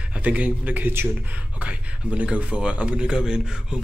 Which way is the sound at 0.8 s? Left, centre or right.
Right.